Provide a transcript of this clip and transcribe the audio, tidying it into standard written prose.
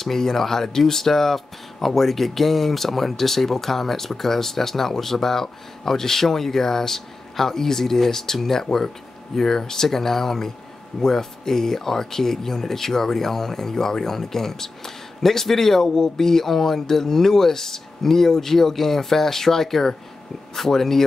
Me, you know, how to do stuff or where to get games. I'm going to disable comments because that's not what it's about. I was just showing you guys how easy it is to network your Sega Naomi with a arcade unit that you already own and you already own the games. Next video will be on the newest Neo Geo game, Fast Striker, for the Neo.